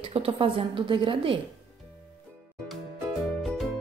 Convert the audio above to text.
Que eu tô fazendo do degradê.